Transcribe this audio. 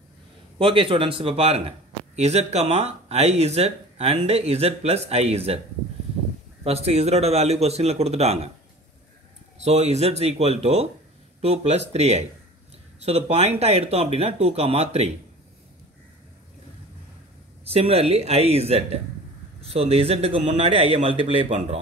Okay students, இப்போ பாருங்கள், z comma I z and z plus I z. First இசடோட value கொஸ்டினில் கொடுத்துட்டாங்க. So z equal to 2 plus 3i. So இந்த பாயிண்ட்டாக எடுத்தோம் அப்படின்னா 2 comma 3. Similarly I z. So இந்த இசட்டுக்கு முன்னாடி ஐயை மல்டிப்ளை பண்ணுறோம்.